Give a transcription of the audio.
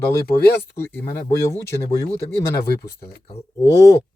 Дали повістку, і мене бойову чи не бойову, там, і мене випустили. Кажу: "О!"